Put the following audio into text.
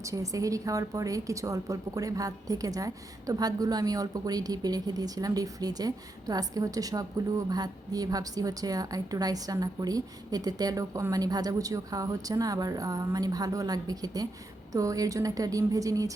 সেহেরি খাওয়ার পরে কিছু অল্প অল্প করে ভাত থেকে যায়, তো ভাতগুলো আমি অল্প করেই ঢিপে রেখে দিয়েছিলাম ডিপ ফ্রিজে। তো আজকে হচ্ছে সবগুলো ভাত দিয়ে ভাবছি হচ্ছে একটু রাইস রান্না করি, এতে তেলও কম, মানে ভাজাভুজিও খাওয়া হচ্ছে না, আবার মানে ভালো লাগবে খেতে। তো এর জন্য একটা ডিম ভেজে নিয়েছি।